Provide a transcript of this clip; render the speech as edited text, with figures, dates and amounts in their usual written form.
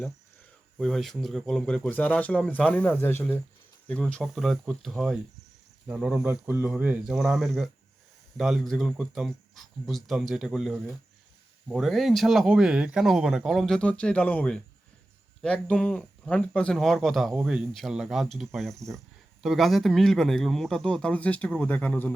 ওই ভাই সুন্দর করে কলম করে করছে। আর আসলে আমি জানি না যে আসলে এগুলো শক্ত ডাল করতে হয় না নরম ডাল করলে হবে। যেমন আমের ডাল যেগুলো করতাম বুঝতাম যে এটা করলে হবে, বড় এই ইনশাল্লাহ হবে, কেন হবে না, কলম যেহেতু হচ্ছে এই ডালও হবে, একদম 100% হওয়ার কথা, হবে ইনশাল্লাহ। গাছ যদি পাই আপনাদের, তবে গাছে হাতে মিলবে না, এগুলো মোটা তো, তারপর চেষ্টা করবো দেখানোর জন্য।